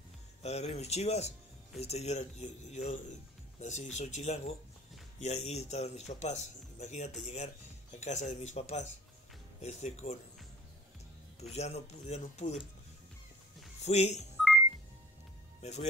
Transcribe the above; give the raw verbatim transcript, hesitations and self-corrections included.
Agarré mis chivas, este, yo era, yo, yo nací, soy chilango, y ahí estaban mis papás. Imagínate llegar a casa de mis papás, este, con, pues ya no, ya no pude. Fui, me fui.